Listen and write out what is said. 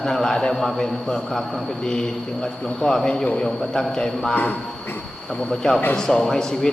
ทั้งหลายได้มาเป็นคนความความดี ถึงหลวงพ่อไม่อยู่โยมก็ตั้งใจมา พระพุทธเจ้าพระสงฆ์ให้ชีวิต